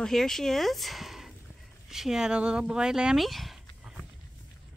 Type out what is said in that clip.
So here she is. She had a little boy lambie.